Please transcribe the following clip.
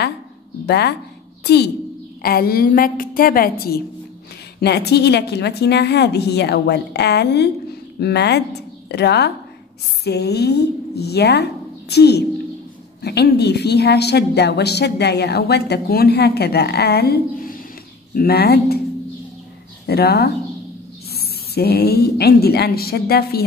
المكتبة، المكتبة. نأتي إلى كلمتنا هذه يا أول، المدرسية، عندي فيها شدة، والشدة يا أول تكون هكذا، المدرسي، عندي الآن الشدة فيها.